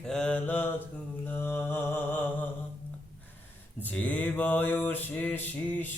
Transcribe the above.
খেলাধুলা। যে বয়সে শিশু।